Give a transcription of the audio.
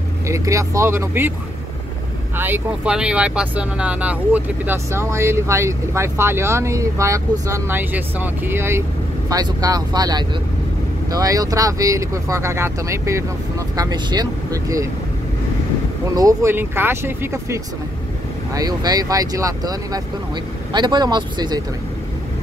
Ele cria folga no bico. Aí conforme ele vai passando na rua, trepidação, aí ele vai falhando e vai acusando na injeção aqui, aí faz o carro falhar, entendeu? Então aí eu travei ele com o enforca-gato também, pra ele não ficar mexendo, porque o novo ele encaixa e fica fixo, né? Aí o velho vai dilatando e vai ficando ruim. Mas depois eu mostro pra vocês aí também.